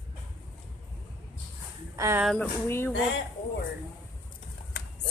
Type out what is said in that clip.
And we will. That or.